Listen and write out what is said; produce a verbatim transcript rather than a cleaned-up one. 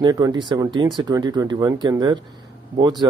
ने दो हज़ार सत्रह से दो हज़ार इक्कीस के अंदर बहुत।